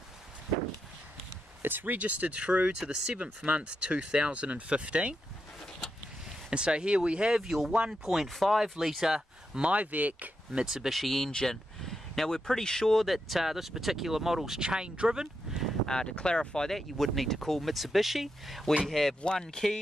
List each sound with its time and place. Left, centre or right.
1.6 s speech: right
2.0 s speech: right
2.8 s speech: centre
3.2 s speech: right
6.5 s speech: centre
9.7 s speech: right
10.5 s speech: centre
10.9 s speech: centre
14.6 s speech: centre
15.8 s speech: centre